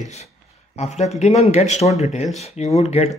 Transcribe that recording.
After clicking on get store details, you would get